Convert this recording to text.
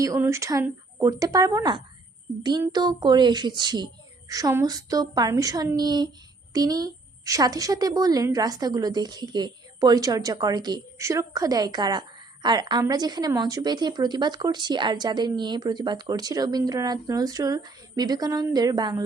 অনুষ্ঠান করতে পারব না? দিন তো করে এসেছি সমস্ত পারমিশন নিয়ে। তিনি সাথে সাথে বললেন, রাস্তাগুলো দেখে কে, পরিচর্যা করে কে, সুরক্ষা দেয় কারা? আর আমরা যেখানে মঞ্চ বেঁধে প্রতিবাদ করছি আর যাদের নিয়ে প্রতিবাদ করছি, রবীন্দ্রনাথ, নজরুল, বিবেকানন্দের বাংলা।